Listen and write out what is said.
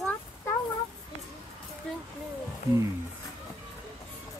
うん。